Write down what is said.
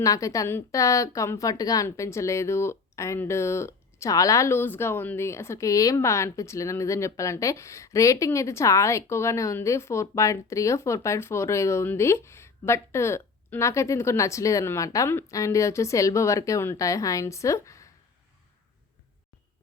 నాకైతే అంత కంఫర్ట్గా అనిపించలేదు. అండ్ చాలా లూజ్గా ఉంది. అసలు ఏం బాగా అనిపించలేదు నాకు నిజం చెప్పాలంటే. రేటింగ్ అయితే చాలా ఎక్కువగానే ఉంది, 4.3 4.4 ఏదో ఉంది. బట్ నాకైతే ఎందుకో నచ్చలేదు అనమాట. అండ్ ఇది వచ్చేసి ఎల్బో వరకే ఉంటాయి హ్యాండ్స్.